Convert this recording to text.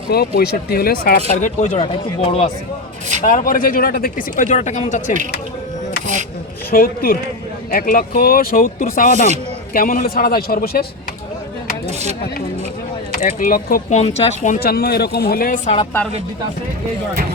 65 হলে সাড়ার টার্গেট। ওই জোড়াটা একটু বড় আছে। তারপরে যে জোড়াটা দেখতেছি, ওই জোড়াটা কেমন চাচ্ছেন? 70। 1,70,000 চাওয়া দাম। কেমন হলে ছাড়া যায় সর্বশেষ? 1,50,000-55 এরকম হলে ছাড়ার টার্গেট দিতে আছে এই জোড়াটা।